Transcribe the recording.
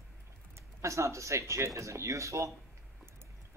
That's not to say JIT isn't useful.